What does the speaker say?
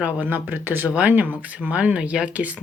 Право на протезування максимально якісне.